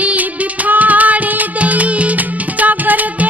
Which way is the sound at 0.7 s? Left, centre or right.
Right.